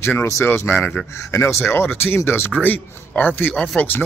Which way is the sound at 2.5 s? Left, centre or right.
Left.